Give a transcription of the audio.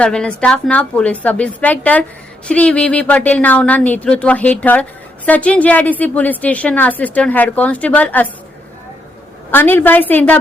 Surveillance સ્ટાફના police sub inspector Shri VV Patel નાઓના નેતૃત્વ હેઠળ સચિન જીઆઈડીસી પોલીસ સ્ટેશનના assistant head constable અનિલભાઈ સેંધા.